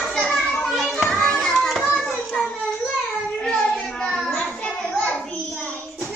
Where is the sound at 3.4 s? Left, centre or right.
Centre.